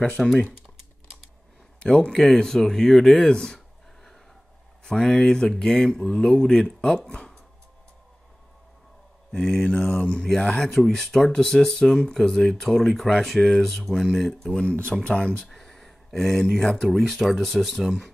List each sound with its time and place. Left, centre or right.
0.0 s speech: centre
1.8 s a man's voice: centre
9.3 s speech: centre
15.4 s speech: centre